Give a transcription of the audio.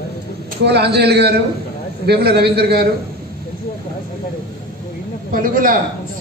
కోల ఆంజనేయులు గారు, వేముల రవీందర్ గారు, పలుగుల.